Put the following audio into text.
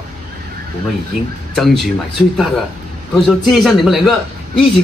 我们已经争取买最大的，到时候接上你们两个一起。